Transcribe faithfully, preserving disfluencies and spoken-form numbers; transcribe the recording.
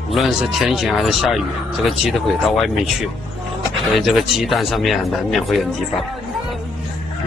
无论是天晴还是下雨，这个鸡都会到外面去，所以这个鸡蛋上面难免会有泥巴。